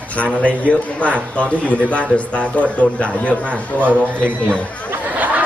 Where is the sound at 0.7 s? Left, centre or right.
Left.